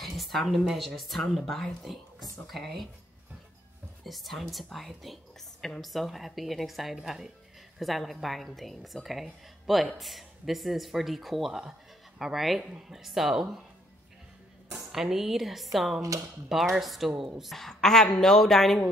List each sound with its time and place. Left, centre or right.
0.0 s a woman's voice: centre
4.0 s a woman's voice: centre
14.9 s a woman's voice: centre
16.0 s speech: right
16.4 s a woman's voice: centre